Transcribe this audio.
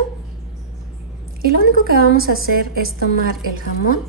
Y lo único que vamos a hacer es tomar el jamón.